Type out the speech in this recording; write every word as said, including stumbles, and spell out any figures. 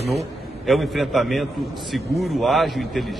É um enfrentamento seguro, ágil, inteligente.